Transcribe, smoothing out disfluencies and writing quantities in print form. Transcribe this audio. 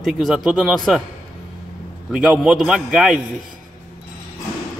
Tem que usar toda a nossa... Ligar o modo MacGyver.